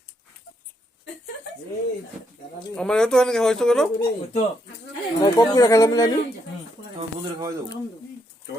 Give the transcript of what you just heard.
আমার এত অনেক হয়েছে কেন? তো আমার কম করে খেলাম না আমি। তোমার বন্ধুরা খাওয়াই দাও।